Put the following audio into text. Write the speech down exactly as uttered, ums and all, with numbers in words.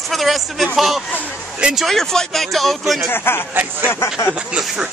For the rest of it, Paul. Enjoy your flight back to Oakland.